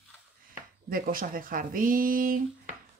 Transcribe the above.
De cosas de jardín.